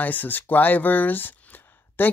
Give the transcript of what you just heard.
My subscribers. Thank